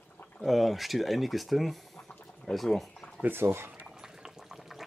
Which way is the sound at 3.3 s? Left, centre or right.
Right.